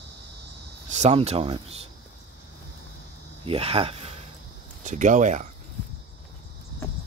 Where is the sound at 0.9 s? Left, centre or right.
Right.